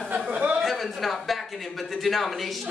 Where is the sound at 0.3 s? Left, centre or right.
Right.